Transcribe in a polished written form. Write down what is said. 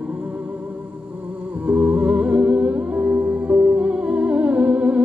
(no speech)